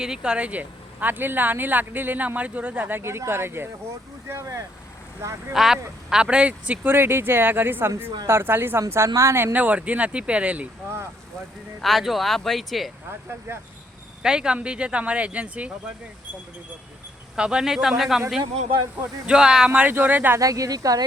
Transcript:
ગીરી કરે છે. આટલી નાની લાકડી લઈને અમારી જોડે દાદાગીરી કરે છે. ખોટું છે હવે લાકડી. આપણે સિક્યુરિટી છે આ ઘડી તરસાલી શમશાનમાં અને એમને વર્દી નથી પહેરેલી. હા, વર્દી નહીં. આ જો, આ ભાઈ છે. હા, ચાલ જા. કઈ કંપની છે તમારી એજન્સી? ખબર નહીં કંપની બપની. ખબર નહીં તમને કંપની? મોબાઈલ ખોટી. જો, આ અમારી જોડે દાદાગીરી કરે.